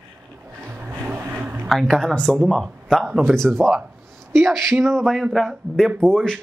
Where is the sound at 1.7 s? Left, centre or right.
Centre.